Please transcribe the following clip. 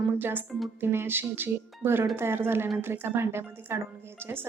मग जास्त मोठी नाही अशी याची भरड तयार झाल्यानंतर एका भांड्यामध्ये काढून घ्यायची आहे.